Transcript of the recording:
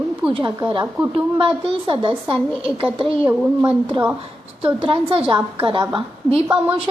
पूजा करा. कुटुंबातील सदस्यांनी एकत्र येऊन मंत्र स्तोत्रांचा जाप करावा. दीप अमावस्या.